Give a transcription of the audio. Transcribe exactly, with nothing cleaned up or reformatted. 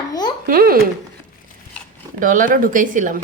হুম, ডলারও ঢুকাইছিলাম।